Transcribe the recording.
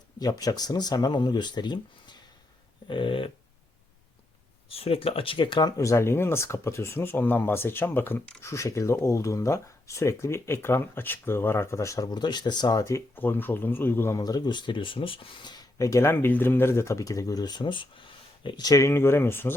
yapacaksınız? Hemen onu göstereyim. Sürekli açık ekran özelliğini nasıl kapatıyorsunuz? Ondan bahsedeceğim. Bakın, şu şekilde olduğunda sürekli bir ekran açıklığı var arkadaşlar burada. İşte saati, koymuş olduğunuz uygulamaları gösteriyorsunuz. Ve gelen bildirimleri de tabii ki de görüyorsunuz. İçeriğini göremiyorsunuz.